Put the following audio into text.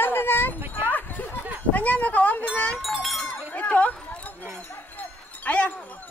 Anya me kawam bi me. Ito. Aya.